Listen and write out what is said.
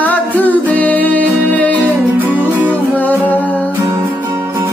दे तू मला.